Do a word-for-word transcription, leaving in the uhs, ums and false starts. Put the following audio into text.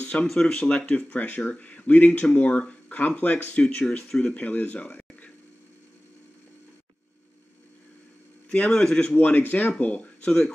Some sort of selective pressure, leading to more complex sutures through the Paleozoic. The ammonoids are just one example, so the